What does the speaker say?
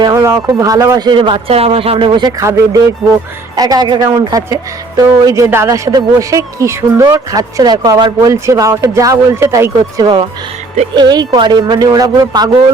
আমার বাবা খুব ভালোবাসে যে বাচ্চারা আমার সামনে বসে খাবে, দেখবো একা একা কেমন খাচ্ছে। তো ওই যে দাদার সাথে বসে কি সুন্দর খাচ্ছে দেখো, আবার বলছে বাবাকে যা বলছে তাই করছে বাবা। তো এই করে, মানে ওরা পুরো পাগল।